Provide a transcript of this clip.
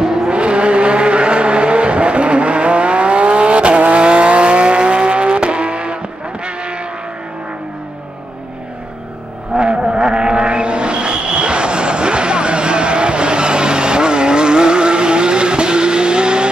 (no speech)